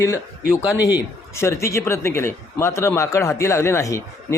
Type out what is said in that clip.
युवकांनीही शर्थीचे प्रयत्न केले, मात्र माकड हाती लागले नाही.